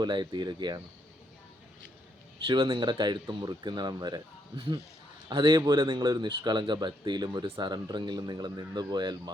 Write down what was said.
പോലായി തീരുകയാണ്. ശിവൻ നിങ്ങളുടെ കഴുത്ത് മുറിക്കുന്നിടം വരെ. അതേപോലെ നിങ്ങളൊരു നിഷ്കളങ്ക ഭക്തിയിലും ഒരു സറണ്ടറിങ്ങിലും നിങ്ങൾ നിന്നു പോയാൽ.